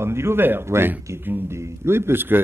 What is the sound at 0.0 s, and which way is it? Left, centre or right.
A man's voice, right.